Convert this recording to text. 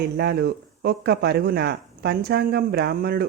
ఇల్లాలు ఒక్క పరుగున పంచాంగం బ్రాహ్మణుడు.